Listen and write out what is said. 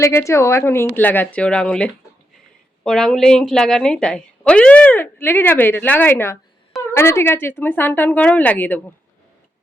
লেগেছে, ও এখন ইঙ্ক লাগাচ্ছে ওর আঙুলে, ওর আঙুলে ইঙ্ক লাগানেই তাই। ওই লেগে যাবে, লাগাই না। আচ্ছা ঠিক আছে, তুমি স্নান টান করো, আমি লাগিয়ে দেবো।